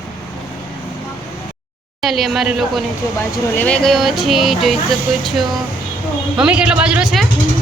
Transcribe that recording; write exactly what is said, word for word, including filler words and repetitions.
Finally અમારે લોકોને જો બાજરો લેવાઈ ગયો છે, જોઈ શકો છો. મમ્મી, કેટલો બાજરો છે?